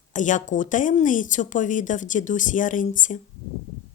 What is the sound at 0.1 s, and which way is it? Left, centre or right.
Speech, left.